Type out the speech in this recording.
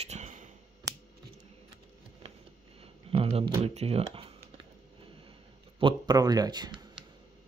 Надо будет ее подправлять.